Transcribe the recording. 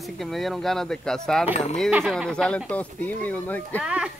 Que me dieron ganas de casarme a mí, dice, donde salen todos tímidos, no sé qué.